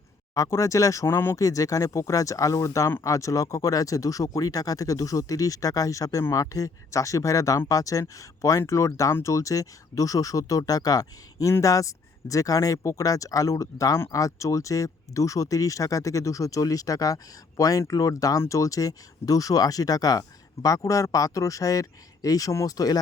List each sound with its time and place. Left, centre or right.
0.3 s speech: left
1.4 s speech: left